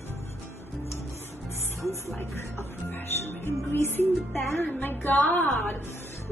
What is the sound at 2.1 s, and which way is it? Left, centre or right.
Speech, left.